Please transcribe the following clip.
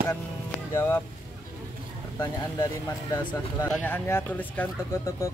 Akan menjawab pertanyaan dari Manda Sahla. Pertanyaannya, tuliskan tokoh-tokoh